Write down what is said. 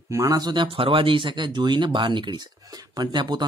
માણસો ત્યાં ફરવા જઈ શકે, જોઈને બહાર નીકળી શકે, પણ ત્યાં પોતાનું.